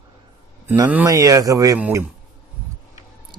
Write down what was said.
நன்மையாகவே முடியும்.